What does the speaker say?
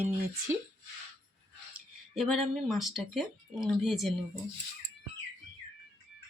নিয়েছি। এবার আমি মাছটাকে ভেজে নেব।